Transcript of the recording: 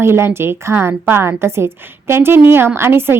महिलांचे खान पान तसेच त्यांचे नियम आणि संयम.